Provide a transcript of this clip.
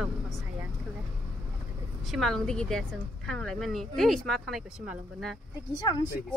Sayang khele. Simalwng digi de chwng thanglaimani. Tei ma thangnai ko simalwng bo na. Tei kisa ang siko.